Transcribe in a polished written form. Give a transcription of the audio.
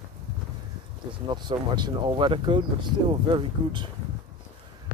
It is not so much an all-weather coat, but still very good.